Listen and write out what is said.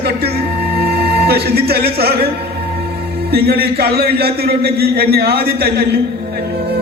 കട്ടത്. വിശന്നിട്ടല്ലേ സാറേ? നിങ്ങൾ ഈ കള്ളമില്ലാത്തവരുണ്ടെങ്കിൽ എന്നെ ആദ്യം തല്ലും.